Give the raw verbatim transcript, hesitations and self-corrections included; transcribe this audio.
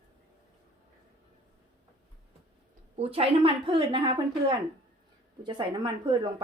ปูใช้น้ำมันพืชนะคะเพื่อนๆ ปูจะใส่น้ำมันพืชลงไป